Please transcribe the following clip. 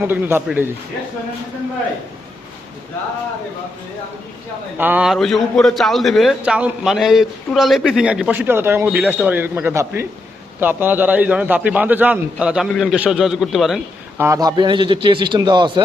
মতো কিন্তু ধাপড়ি এই যে। আর ওই যে উপরে চাল দেবে, চাল মানে টোটাল এভরিথিং আর কি 65,000 টাকার মতো বিল আসতে পারে এরকম একটা ধাপড়ি। তো আপনারা যারা এই ধরনের ধাপড়ি বানাতে চান তারা জামিল বিজন কেশব যোগাযোগ করতে পারেন। আর ধাপড়ি নিচে যে ট্রে সিস্টেম দেওয়া আছে।